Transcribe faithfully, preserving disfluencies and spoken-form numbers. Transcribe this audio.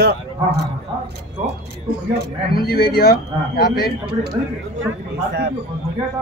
हाँ हाँ हाँ तो तो भैया मैं जी वेट यहाँ पे। कपड़े बदल के।